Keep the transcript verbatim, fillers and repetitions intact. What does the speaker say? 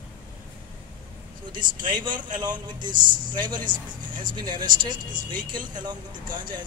So this driver along with this driver is has been arrested. This vehicle along with the ganja has.